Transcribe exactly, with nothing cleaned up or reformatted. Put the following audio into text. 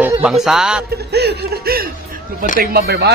Bangsat. Nu penting mah bebas.